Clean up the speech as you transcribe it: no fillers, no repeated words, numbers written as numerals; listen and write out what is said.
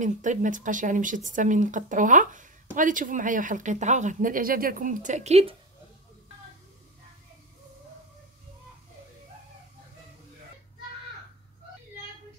من طيب، ما تبقاش يعني مشتتة من نقطعوها. غادي تشوفوا معايا واحد القطعة وغتنال الإعجاب ديالكم بالتأكيد.